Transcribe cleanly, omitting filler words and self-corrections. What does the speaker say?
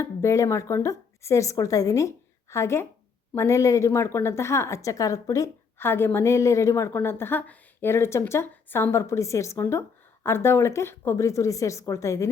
ಬೇಳೆ ಮಾಡಿಕೊಂಡು ಸೇರಿಸ್ಕೊಳ್ತಾ ಇದ್ದೀನಿ. ಹಾಗೆ ಮನೆಯಲ್ಲೇ ರೆಡಿ ಮಾಡಿಕೊಂಡಂತಹ ಅಚ್ಚ ಖಾರದ ಪುಡಿ, ಹಾಗೆ ಮನೆಯಲ್ಲೇ ರೆಡಿ ಮಾಡಿಕೊಂಡಂತಹ 2 ಚಮಚ ಸಾಂಬಾರು ಪುಡಿ ಸೇರಿಸ್ಕೊಂಡು ಅರ್ಧ ಒಳಕ್ಕೆ ಕೊಬ್ಬರಿ ತುರಿ ಸೇರಿಸ್ಕೊಳ್ತಾ ಇದ್ದೀನಿ.